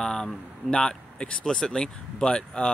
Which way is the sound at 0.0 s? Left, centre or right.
Centre.